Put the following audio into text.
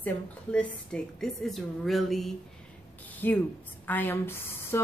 Simplistic. This is really cute. I am so